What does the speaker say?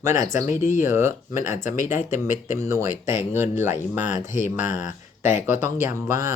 มันอาจจะไม่ได้เยอะ มันอาจจะไม่ได้เต็มเม็ดเต็มหน่วย แต่เงินไหลมาเทมา แต่ก็ต้องย้ำว่า